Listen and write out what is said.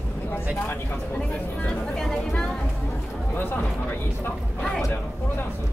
はい、日刊スポーツです。お世話になります。和田さん、なんかインスタかなんかでポールダンス。